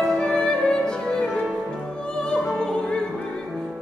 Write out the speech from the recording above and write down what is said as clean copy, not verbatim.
Mädchen, träume.